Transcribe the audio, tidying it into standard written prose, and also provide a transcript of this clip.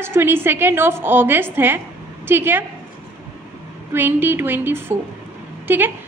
22 of अगस्त है, ठीक है, 2024, ठीक है।